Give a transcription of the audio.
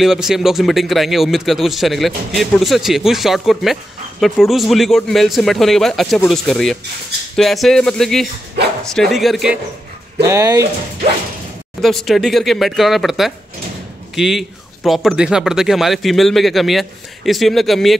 बार same dog से meeting कराएंगे, उम्मीद करते हैं कुछ अच्छा निकले। ये प्रोड्यूसर अच्छी है, कुछ शॉर्ट कोट में, पर produce woolly coat mail से मेट होने के बाद अच्छा प्रोड्यूस कर रही है। तो ऐसे मतलब कि स्टडी करके नहीं, मतलब स्टडी करके मेट कराना पड़ता है कि प्रॉपर देखना पड़ता है कि हमारे फीमेल में क्या कमी है, इस फीमेल में कमी है।